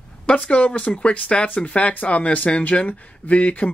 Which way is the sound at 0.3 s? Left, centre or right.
Left.